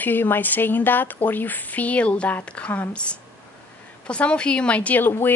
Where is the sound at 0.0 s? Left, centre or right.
Left.